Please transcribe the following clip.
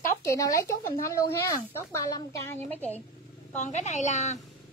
Cốc chị nào lấy chốt Tình Thanh luôn ha. Cốc 35k nha mấy chị. Còn cái này là.